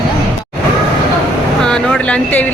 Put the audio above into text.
ಹಾಂ, ನೋಡ್ರಿ, ಅಂತೇವಿ.